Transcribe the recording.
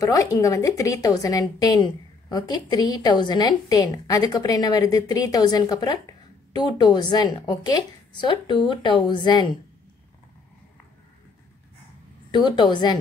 அப்புறம் இங்கே வந்து 3010. ஓகே, 3010. அதுக்கப்புறம் என்ன வருது? 3000க்கு அப்புறம் 2000. Okay, so 2000, 2000.